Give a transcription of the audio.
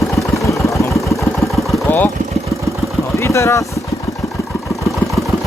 Kurwa, no. O! No i teraz.